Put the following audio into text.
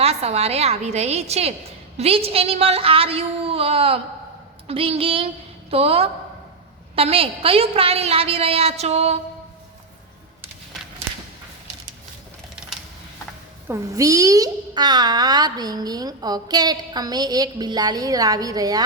સવારે આવી રહી છે. Which animal are you bringing? તો તમે કયું પ્રાણી લાવી રહ્યા છો? We are bringing a cat. અમે એક બિલાડી લાવી રહ્યા.